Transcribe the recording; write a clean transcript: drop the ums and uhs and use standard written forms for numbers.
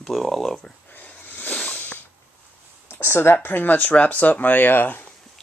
Blue all over. So that pretty much wraps up my